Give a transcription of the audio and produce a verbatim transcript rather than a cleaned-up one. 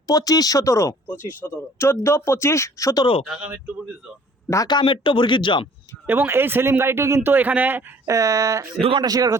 পঁচিশ সতেরো। পঁচিশ সতেরো। চোদ্দো পঁচিশ সতেরো। ঢাকা মেট্রো। ঢাকা মেট্রো ভুরগিজ্জম। এবং এই সেলিম গাড়িটি কিন্তু এখানে আহ, দু ঘন্টা শিকার।